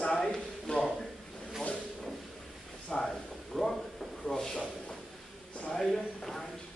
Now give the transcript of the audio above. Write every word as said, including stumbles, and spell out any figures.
Side, rock, Kreuz, side, rock, cross shuffle. Side, right.